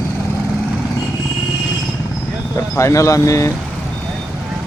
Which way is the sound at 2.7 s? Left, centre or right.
Left.